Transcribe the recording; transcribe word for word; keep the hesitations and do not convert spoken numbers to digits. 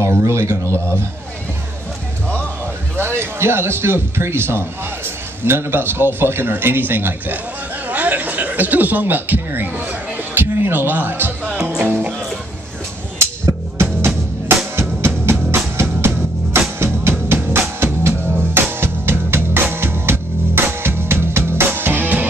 Are really gonna love. Yeah, let's do a pretty song. Nothing about skull fucking or anything like that. Let's do a song about caring. Caring a lot.